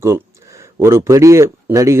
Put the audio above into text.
ஒரு பெரிய நடிகர்.